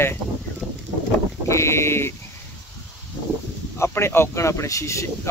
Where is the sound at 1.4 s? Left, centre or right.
Left.